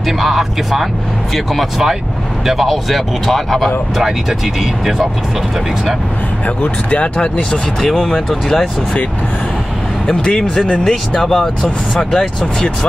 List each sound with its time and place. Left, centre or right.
0.2 s speech: centre
6.4 s speech: left
7.8 s speech: centre
10.2 s speech: left
11.1 s speech: centre
11.9 s speech: centre